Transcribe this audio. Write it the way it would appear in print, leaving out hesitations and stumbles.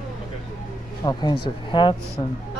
All kinds of hats and